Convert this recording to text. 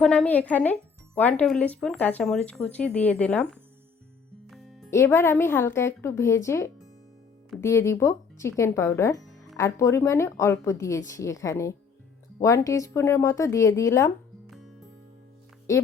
এখন আমি এখানে 1 টেবিল স্পুন কাঁচামরিচ কুচি দিয়ে দিলাম। এবার আমি হালকা একটু ভেজে দিয়ে দিব চিকেন পাউডার, আর পরিমাণে অল্প দিয়েছি, এখানে 1 টিস্পুনের মতো দিয়ে দিলাম।